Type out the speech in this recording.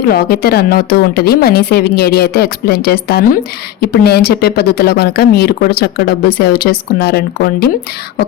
Vlog అయితే run అవుతూ ఉంటుంది. Money saving idea అయితే ఎక్స్ప్లెయిన్ చేస్తాను. ఇప్పుడు నేను చెప్పే పద్ధతిలో కనుక మీరు కూడా చక్కగా డబ్బులు సేవ్ చేసుకున్నారనుకోండి,